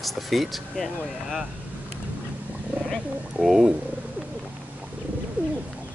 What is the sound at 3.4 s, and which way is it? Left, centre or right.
Speech, centre.